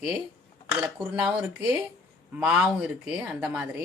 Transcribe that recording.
இதில் குருணாவும் இருக்குது, மாவும் இருக்குது. அந்த மாதிரி.